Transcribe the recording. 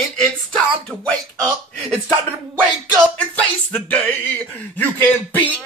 It's time to wake up. It's time to wake up and face the day. You can be